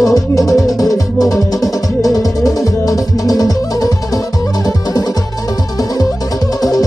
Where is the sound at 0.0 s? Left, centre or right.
Left.